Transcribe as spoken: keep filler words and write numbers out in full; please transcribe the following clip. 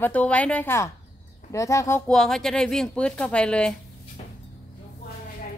ประตูไว้ด้วยค่ะ เดี๋ยวถ้าเขากลัวเขาจะได้วิ่งปื๊ดเข้าไปเลย